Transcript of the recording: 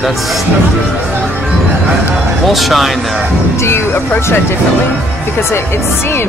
We'll shine there. Do you approach that differently? Because it seems